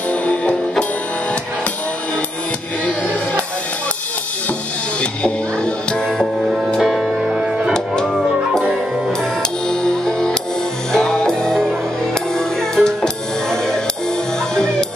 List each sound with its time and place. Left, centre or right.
0.1 s music: left
2.8 s music: left
5.0 s music: left
6.8 s music: centre
7.1 s music: centre
7.7 s music: centre
9.2 s music: centre